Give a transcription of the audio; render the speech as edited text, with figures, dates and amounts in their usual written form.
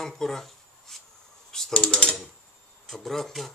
Ампура. Вставляем обратно.